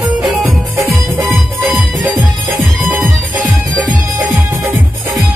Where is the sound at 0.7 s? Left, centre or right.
Right.